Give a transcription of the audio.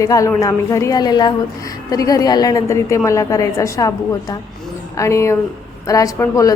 घालून आम्ही घरी आलेलो आहोत. तरी घरी आल्यानंतर इथे मला करायचा शाबू होता आणि राज पण बोलत.